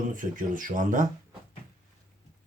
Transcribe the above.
Söküyoruz şu anda.